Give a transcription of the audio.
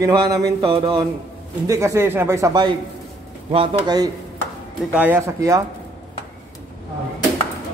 Kinuha namin to doon. Hindi kasi sinabay-sabay. Kuha to kay di kaya sa Kia.